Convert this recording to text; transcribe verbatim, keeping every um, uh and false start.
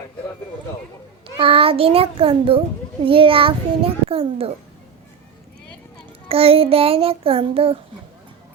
ആടിനെ കണ്ടു, ജിറാഫിനെ കണ്ടു, കഴുതേനെ കണ്ടു.